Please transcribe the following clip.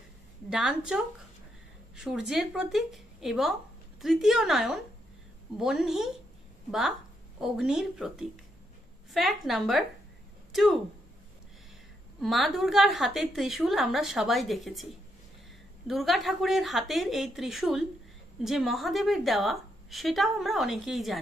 ডান চোখ সূর্যের প্রতীক এবং তৃতীয় নয়ন বহ্নি বা অগ্নির প্রতীক। ফ্যাক্ট নাম্বার 2, মা দুর্গার হাতের ত্রিশূল আমরা সবাই দেখেছি। দুর্গা ঠাকুরের হাতের এই ত্রিশূল যে মহাদেবের দেওয়া সেটাও আমরা অনেকেই জানি।